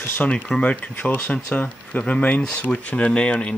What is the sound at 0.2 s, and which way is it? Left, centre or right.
Speech, left.